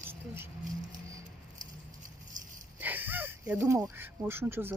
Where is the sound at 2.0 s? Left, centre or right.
Right.